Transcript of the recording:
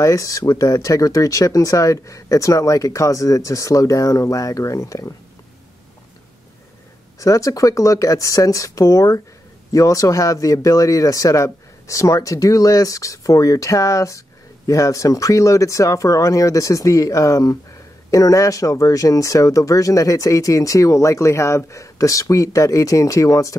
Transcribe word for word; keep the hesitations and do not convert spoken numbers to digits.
Device with the Tegra three chip inside, it's not like it causes it to slow down or lag or anything. So that's a quick look at Sense four. You also have the ability to set up smart to-do lists for your tasks. You have some preloaded software on here. This is the um, international version, so the version that hits A T and T will likely have the suite that A T and T wants to